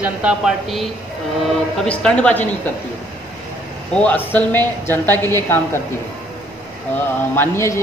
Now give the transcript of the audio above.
जनता party कभी स्टंटबाजी नहीं करती है, वो असल में जनता के लिए काम करती है। माननीय।